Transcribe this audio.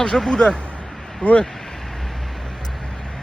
Вже буде в.